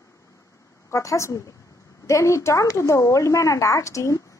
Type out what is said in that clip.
କଥା ଶୁଣିଲେ। Then he turned to the old man and asked him.